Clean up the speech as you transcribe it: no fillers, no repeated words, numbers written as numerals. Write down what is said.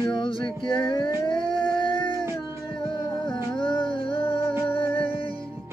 Music, yeah.